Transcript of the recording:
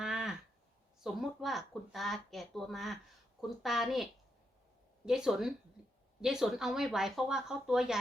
สมมุติว่าคุณตาแก่ตัวมา คุณตานี่ ยายสนเอาไม่ไหวเพราะว่าเขาตัวใหญ่